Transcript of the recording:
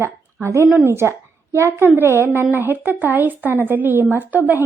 ಅದೇನೋ ನಿಜ. ಯಾಕಂದರೆ ನನ್ನ ಹೆತ್ತ ತಾಯಿ ಸ್ಥಾನದಲ್ಲಿ ಮತ್ತೊಬ್ಬ.